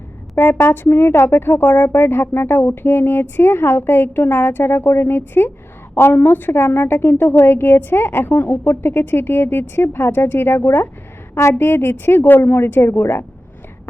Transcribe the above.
প্রায় 5 মিনিট অপেক্ষা করার পরে ঢাকনাটা উঠিয়ে নিয়েছি। হালকা একটু নাড়াচাড়া করে নিচ্ছি। অলমোস্ট রান্নাটা কিন্তু হয়ে গিয়েছে। এখন উপর থেকে ছিটিয়ে দিচ্ছি ভাজা জিরা গুঁড়া আর দিয়ে দিচ্ছি গোলমরিচের গুঁড়া।